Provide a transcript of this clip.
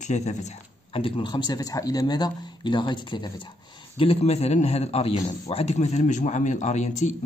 3 فتحة. عندك من 5 فتحة إلى ماذا؟ إلى غاية 3 فتحة. قال لك مثلا هذا ال ARNm، وعندك مثلا مجموعة من ال ARNT.